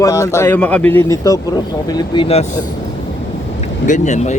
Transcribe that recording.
Lang tayo makabili nito, pero sa Pilipinas. Ganyan, may